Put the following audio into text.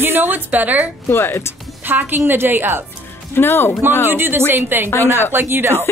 You know what's better? What? Packing the day of. No, no. Mom, you do the same thing. Don't act like you don't.